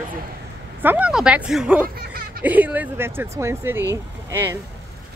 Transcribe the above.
So I'm gonna go back to Elizabeth to Twin City and